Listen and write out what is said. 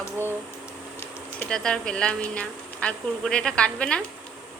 খাবো, সেটা তো আর পেলামই না। আর কুরকুরেটা কাটবে না?